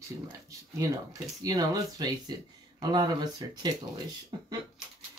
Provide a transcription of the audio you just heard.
Too much, you know, because, you know, let's face it, a lot of us are ticklish.